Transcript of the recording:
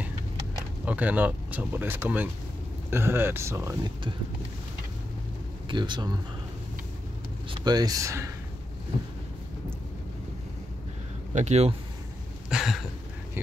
Okay, now somebody's coming ahead, so I need to give some space. Thank you. He